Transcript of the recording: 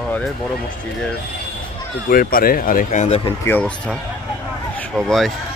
শহরের বড় মসজিদের পুকুরের পাড়ে। আর এখানে দেখেন কি অবস্থা, সবাই।